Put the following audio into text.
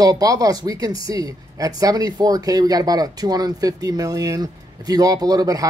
So above us, we can see at 74K, we got about a 250 million. If you go up a little bit higher,